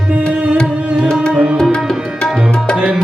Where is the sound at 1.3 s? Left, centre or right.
Centre.